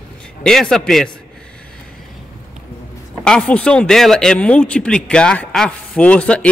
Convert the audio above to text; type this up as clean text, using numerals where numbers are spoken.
Essa peça, a função dela é multiplicar a força.